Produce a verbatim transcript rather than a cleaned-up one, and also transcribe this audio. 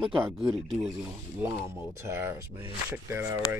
Look how good it do his lawnmower tires, man. Check that out right.